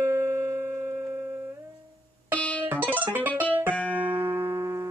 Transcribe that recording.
(no speech)